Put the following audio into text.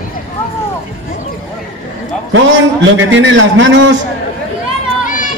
Con lo que tiene en las manos.